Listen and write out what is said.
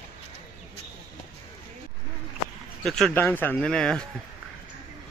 एकचोटि डान्स हान्दैन यार।